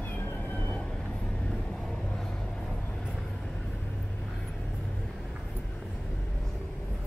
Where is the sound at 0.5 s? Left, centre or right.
Left.